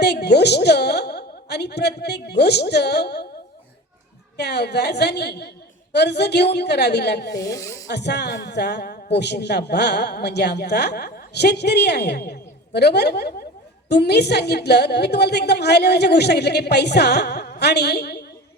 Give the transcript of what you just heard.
प्रत्येक गोष्ट आणि प्रत्येक गोष्ट त्या व्याजाने कर्ज घेऊन करावी लागते. असा आमचा पोशिंदा बाप म्हणजे आमचा शेतकरी आहे, बरोबर? तुम्ही सांगितलं, मी तुम्हाला एकदम हाय लेवलच्या गोष्ट सांगितलं की पैसा आणि.